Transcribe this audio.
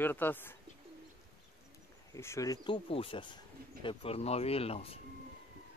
Tvirtas iš rytų pusės, kaip ir nuo Vilniaus.